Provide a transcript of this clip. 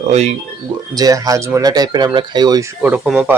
ওই যে হাজমোলা টাইপের আমরা খাই ওরকমও পাওয়া।